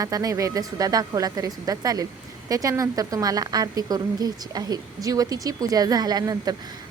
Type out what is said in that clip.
नैवेद्यसुद्धा दाखवला तरीसुद्धा चालेल. त्याच्यानंतर तुम्हाला आरती करून घ्यायची आहे. जीवतीची पूजा झाल्यानंतर.